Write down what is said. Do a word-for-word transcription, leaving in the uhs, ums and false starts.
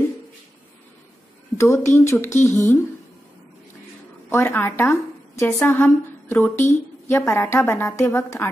दो तीन चुटकी हींग और आटा, जैसा हम रोटी या पराठा बनाते वक्त।